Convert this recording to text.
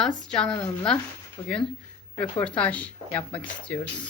Canan Hanım'la bugün röportaj yapmak istiyoruz.